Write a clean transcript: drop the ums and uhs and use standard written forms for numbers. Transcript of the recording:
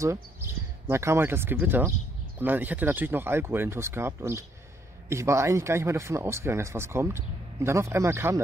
Und da kam halt das Gewitter. Und dann, ich hatte natürlich noch Alkohol intus gehabt und ich war eigentlich gar nicht mal davon ausgegangen, dass was kommt. Und dann auf einmal kam